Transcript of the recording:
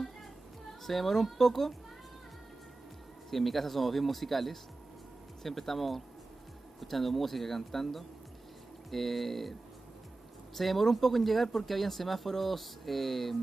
Se demoró un poco. Sí, en mi casa somos bien musicales. Siempre estamos escuchando música, cantando. Se demoró un poco en llegar porque habían semáforos.